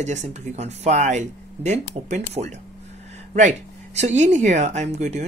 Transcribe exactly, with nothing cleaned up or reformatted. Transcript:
Just simply click on file, then open folder, right? So in here I'm going to